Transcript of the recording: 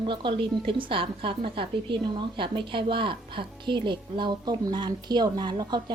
แล้วก็รินถึง3ครั้งนะคะพี่ๆน้องๆค่ะไม่ใช่ว่าผักขี้เหล็กเราต้มนานเคี่ยวนานแล้วเขาจะ